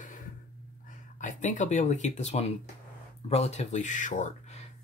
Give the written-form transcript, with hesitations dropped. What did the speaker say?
I think I'll be able to keep this one relatively short.